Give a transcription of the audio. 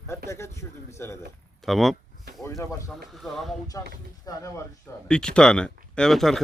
Hep teke düşürdüm bir senede. Tamam. Oyuna başlamış kızlar ama uçan şimdi iki tane var, üç tane. İki tane. Evet arkadaşlar.